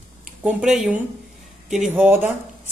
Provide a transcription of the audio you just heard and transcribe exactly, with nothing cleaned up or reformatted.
Comprei um que ele roda.